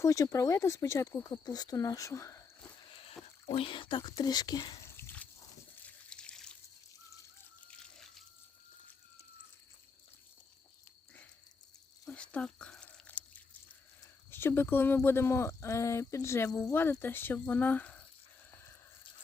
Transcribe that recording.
Хочу пролити спочатку капусту нашу. Ой, так трішки. Ось так. Щоб коли ми будемо підживу вводити, щоб вона.